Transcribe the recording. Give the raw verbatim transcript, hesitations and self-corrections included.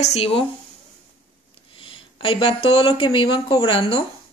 Recibo. Ahí va todo lo que me iban cobrando.